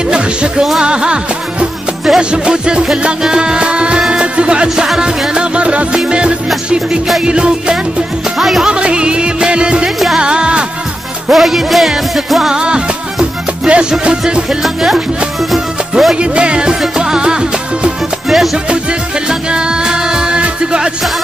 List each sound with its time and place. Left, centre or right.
0.1 s music: centre
8.4 s speech: centre
8.6 s music: centre
11.3 s music: centre
14.6 s speech: centre
16.2 s music: centre
18.3 s music: centre
18.7 s music: centre